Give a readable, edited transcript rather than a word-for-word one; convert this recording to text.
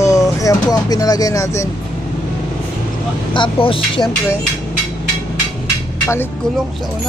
Ayan po ang pinalagay natin. Tapos, syempre, palit gulong sa una.